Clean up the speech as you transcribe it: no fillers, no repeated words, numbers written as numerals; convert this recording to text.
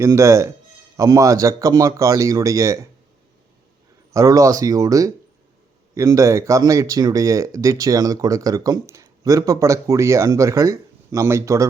இந்த அம்மா ஜக்கம்மா காளியினுடைய அருளாசியோடு இந்த கர்ணயட்சியினுடைய தீட்சையானது கொடுக்க இருக்கும். விருப்பப்படக்கூடிய அன்பர்கள் நம்மை தொடர்பு.